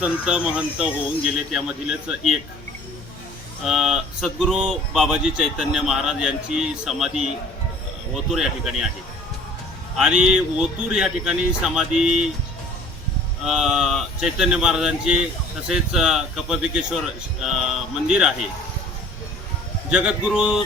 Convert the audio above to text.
संत महंत होऊन गेले, त्यामधीलच एक सद्गुरू बाबाजी चैतन्य महाराज यांची समाधी ओतूर या ठिकाणी आहे. आणि ओतूर या ठिकाणी समाधी चैतन्य महाराजांची तसेच कपर्दिकेश्वर मंदिर आहे. जगद्गुरू.